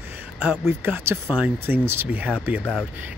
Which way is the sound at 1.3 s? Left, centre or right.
Right.